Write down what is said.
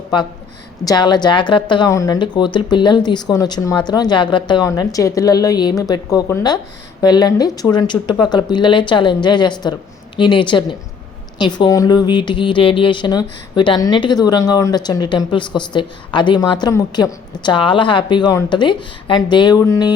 చాలా జాగ్రత్తగా ఉండండి. కోతులు పిల్లల్ని తీసుకొని వచ్చి మాత్రం జాగ్రత్తగా ఉండండి. చేతులలో ఏమీ పెట్టుకోకుండా వెళ్ళండి. చూడండి, చుట్టుపక్కల పిల్లలే చాలా ఎంజాయ్ చేస్తారు ఈ నేచర్ని. ఈ ఫోన్లు, వీటికి రేడియేషన్, వీటన్నిటికీ దూరంగా ఉండొచ్చండి టెంపుల్స్కి వస్తే. అది మాత్రం ముఖ్యం. చాలా హ్యాపీగా ఉంటుంది. అండ్ దేవుణ్ణి.